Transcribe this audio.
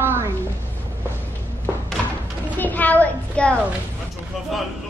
On. This is how it goes.